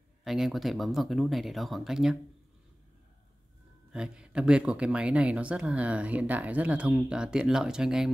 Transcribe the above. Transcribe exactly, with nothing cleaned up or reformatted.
Anh em có thể bấm vào cái nút này để đo khoảng cách nhé. Đấy. Đặc biệt của cái máy này nó rất là hiện đại, rất là thông à, tiện lợi cho anh em.